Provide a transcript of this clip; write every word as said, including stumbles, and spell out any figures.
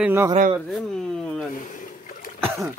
नखरा गर्छ।